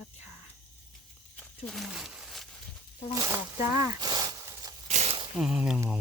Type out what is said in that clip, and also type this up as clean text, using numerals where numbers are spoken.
ค่ะ จุ่มกำลังออกจ้า แมงมุม